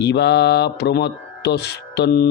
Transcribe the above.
ইবা প্রমত্তস্তন্ন।